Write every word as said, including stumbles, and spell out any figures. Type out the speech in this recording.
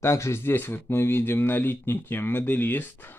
Также здесь вот мы видим налитники «Моделист».